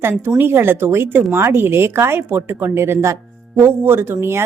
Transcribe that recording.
தன் துணிகளை துவைத்து மாடியிலே காய போட்டு கொண்டிருந்தாள். ஒவ்வொரு துணியாக